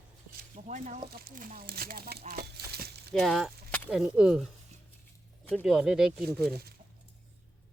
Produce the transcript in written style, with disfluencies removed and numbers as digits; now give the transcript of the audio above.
บ่ห้อยเน่ากับปูเน่านี่ยาบักอาบ อย่าอันเออ สุดยอดเลยได้กินเพิ่น